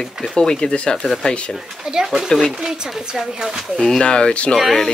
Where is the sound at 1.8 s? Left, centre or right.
Centre.